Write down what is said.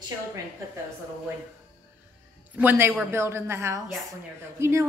Children put those little wood when they were building the house? Yeah, when they were building. You know,